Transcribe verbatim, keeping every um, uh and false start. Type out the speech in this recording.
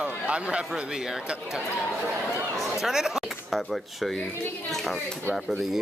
Oh, I'm rapper of the year. Cut, cut the camera. Turn it off. I'd like to show you um, rapper of the year.